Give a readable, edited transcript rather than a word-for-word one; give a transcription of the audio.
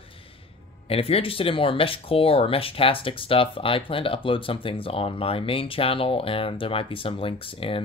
And if you're interested in more Meshcore or Meshtastic stuff, I plan to upload some things on my main channel, and there might be some links in